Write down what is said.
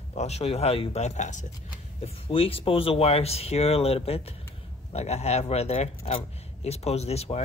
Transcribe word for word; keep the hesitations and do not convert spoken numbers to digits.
I'll show you how you bypass it. If we expose the wires here a little bit, like I have right there, I've exposed this wire.